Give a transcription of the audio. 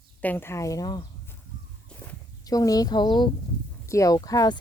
แตงไทยเนาะ ช่วงนี้เขาเกี่ยวข้าว